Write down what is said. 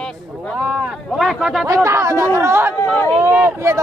Luwes, kocok terus. Terus. Oh, piye to?